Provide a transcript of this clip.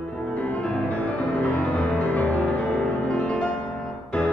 (no speech)